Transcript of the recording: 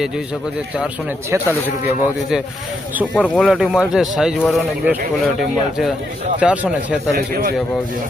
જોઈ શકો છો, 446 રૂપિયા ભાવ થયો છે. સુપર ક્વોલિટી માલ છે, સાઇઝ વાળો અને બેસ્ટ ક્વોલિટી માલ છે. 446 રૂપિયા ભાવ છે.